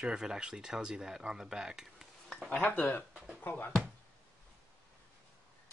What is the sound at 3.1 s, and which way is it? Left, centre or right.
Music, right.